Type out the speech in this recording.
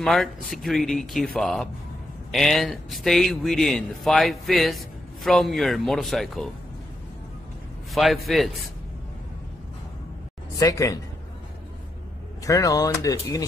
Smart Security Keyfob and stay within 5 feet from your motorcycle. 5 feet. Second, turn on the ignition.